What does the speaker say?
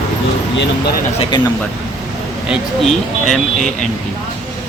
जो ये नंबर है ना, second number, HEMANT।